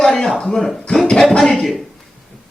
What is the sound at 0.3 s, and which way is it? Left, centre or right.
Speech, centre.